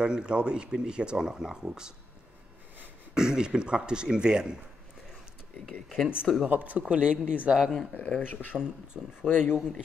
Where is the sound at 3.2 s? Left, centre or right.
Centre.